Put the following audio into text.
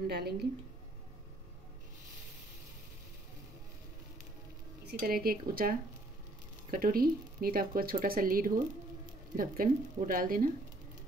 डालेंगे। इसी तरह के एक ऊंचा कटोरी, नहीं तो आपको छोटा सा लीड हो ढक्कन, वो डाल देना।